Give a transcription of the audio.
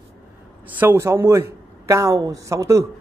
Sâu 60, cao 64.